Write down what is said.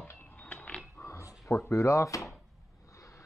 Fork boot off.